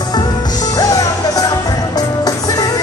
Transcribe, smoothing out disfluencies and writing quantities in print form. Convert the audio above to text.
Hey, I'm the champion.